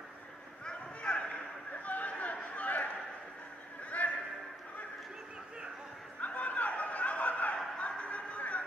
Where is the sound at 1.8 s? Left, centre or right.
Left.